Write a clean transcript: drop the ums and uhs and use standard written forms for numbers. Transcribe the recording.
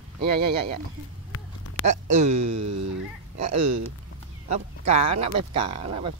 យ៉ាយ៉ាយ៉ាយ៉ាអឺអឺអឺផ្កាណាបែបផ្កាណាបែប។